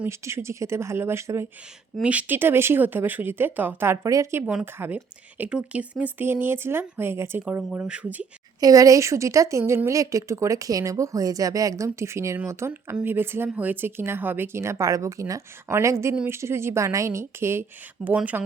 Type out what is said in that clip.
মিষ্টি সুজি খেতে ভালোবাসি, তবে মিষ্টিটা বেশি হতে হবে সুজিতে, তো তারপরে আর কি বোন খাবে। একটু কিশমিশ দিয়ে নিয়েছিলাম, হয়ে গেছে গরম গরম সুজি। এবার এই সুজিটা তিনজন মিলে একটু একটু করে খেয়ে নেবো, হয়ে যাবে একদম টিফিনের মতন। আমি ভেবেছিলাম হয়েছে কি না, হবে কি না, পারবো কি না। অনেক দিন মিষ্টি সুজি বানাইনি, খেয়ে বোন সঙ্গে।